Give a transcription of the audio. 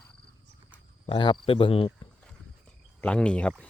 ไปครับ ไปเบิ่งหลังนี้ครับ